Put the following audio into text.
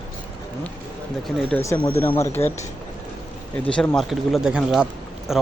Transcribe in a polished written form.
দেখেন এটা হচ্ছে মদিনা মার্কেট। এই দেশের মার্কেটগুলো দেখেন রাত।